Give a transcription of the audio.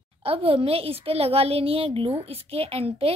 अब हमें इस पे लगा लेनी है ग्लू इसके एंड पे।